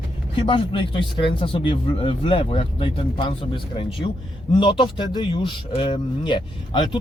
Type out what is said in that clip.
Chyba że tutaj ktoś skręca sobie w lewo, jak tutaj ten pan sobie skręcił, no to wtedy już nie. Ale tutaj